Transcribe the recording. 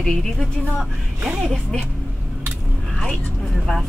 入り口の屋根ですね。はい、翼。